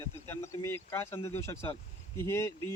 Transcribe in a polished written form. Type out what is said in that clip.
तर त्यांना तुम्ही काय संदेश देऊ शकाल की हे डी?